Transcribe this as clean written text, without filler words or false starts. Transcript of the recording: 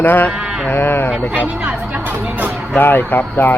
นะฮะ นี่ครับ ใส่นิดหน่อยมันจะหอมหน่อย ได้ครับได้